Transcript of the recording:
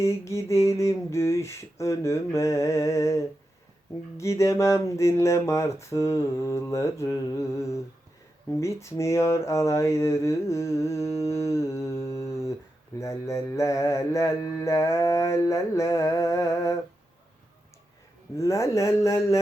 Gidelim düş önüme. Gidemem dinle martıları. Bitmiyor alayları. La la la la la la la. La la la la.